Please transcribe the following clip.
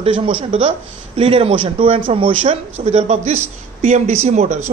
Rotation motion to the linear motion, to and from motion. So with the help of this PMDC motor. So